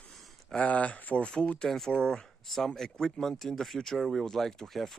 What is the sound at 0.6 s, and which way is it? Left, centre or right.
Speech, left.